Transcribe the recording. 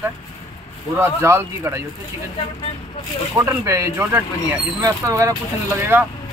पूरा जाल की कढ़ाई होती है चिकन की, और कॉटन पे है, जॉर्जेट पे नहीं है। इसमें अस्तर वगैरह कुछ नहीं लगेगा।